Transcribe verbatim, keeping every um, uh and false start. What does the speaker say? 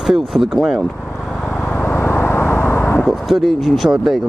Feel for the ground. I've got thirty inch inside leg.